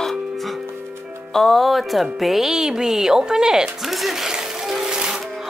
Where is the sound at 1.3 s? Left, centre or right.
Centre.